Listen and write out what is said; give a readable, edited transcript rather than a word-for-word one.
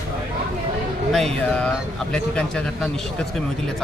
नाही, आपल्या ठिकाणच्या घटना निश्चितच कमी होतील याचा.